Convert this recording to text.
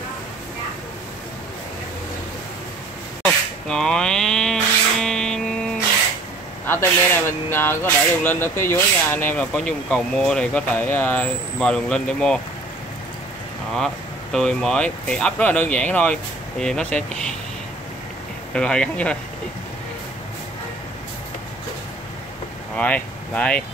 Ngồi ATM này mình có để đường link ở phía dưới nha, anh em là có nhu cầu mua thì có thể vào đường link để mua. Đó, tươi mới thì ấp rất là đơn giản thôi, thì nó sẽ được rồi, gắn vô. Rồi đây.